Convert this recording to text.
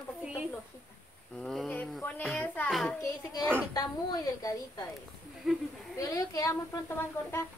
Un poquito flojita. Se le pone esa. Que dice que ella que está muy delgadita, dice. Yo le digo que ya muy pronto va a engordar.